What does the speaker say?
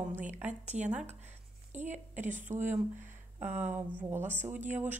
Темный оттенок и рисуем волосы у девушки.